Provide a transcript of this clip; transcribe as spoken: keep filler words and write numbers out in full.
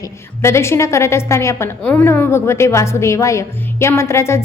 प्रदक्षिणा करत असताना आपण ओम नमो भगवते वासुदेवाय या मंत्राचा.